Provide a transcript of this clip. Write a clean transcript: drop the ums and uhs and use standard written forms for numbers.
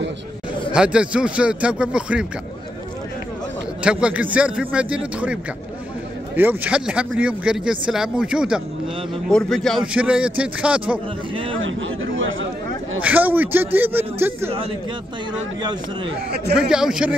هذا سوس تاكا من خريبكا، تاكا كسار في مدينة خريبكا. يوم شحال اللحم اليوم؟ قال لي السلعة موجودة والبيع والشرايه تيتخاطفوا. خاوي تديما البيع والشرايه.